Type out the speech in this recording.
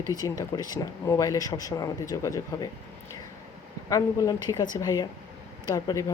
তুই চিন্তা করিস না, মোবাইলে সবসময় আমাদের যোগাযোগ হবে। আমি বললাম ঠিক আছে ভাইয়া। তারপরে।